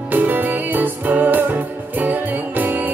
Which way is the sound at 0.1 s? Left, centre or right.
Right.